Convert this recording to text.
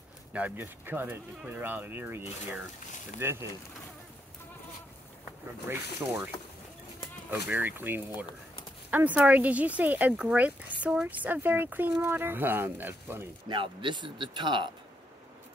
Now I've just cut it to clear out an area here, but this is a great source of very clean water. I'm sorry, did you say a grape source of very clean water? That's funny. Now this is the top.